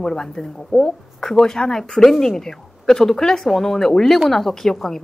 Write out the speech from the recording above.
만드는 거고 그것이 하나의 브랜딩이 돼요. 그러니까 저도 클래스 101에 올리고 나서 기업 강의.